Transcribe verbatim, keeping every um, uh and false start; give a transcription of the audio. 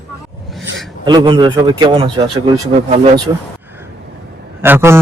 Hello বন্ধুরা, সবাই কেমন আছো? আশা করি সবাই ভালো আছো। এখন।